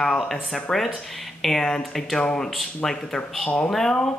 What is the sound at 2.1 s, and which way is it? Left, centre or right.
Speech, centre.